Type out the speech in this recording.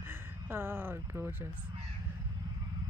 Oh, gorgeous.